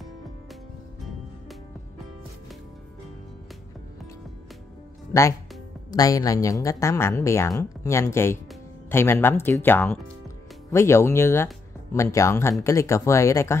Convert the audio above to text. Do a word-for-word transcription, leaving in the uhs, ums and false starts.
Đây, đây là những cái tấm ảnh bị ẩn nha anh chị. Thì mình bấm chữ chọn. Ví dụ như á, mình chọn hình cái ly cà phê, ở đây có.